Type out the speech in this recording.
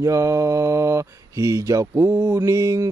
Hijau kuning.